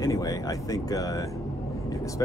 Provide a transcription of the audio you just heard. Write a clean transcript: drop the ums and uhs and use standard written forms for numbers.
Anyway, I think, especially.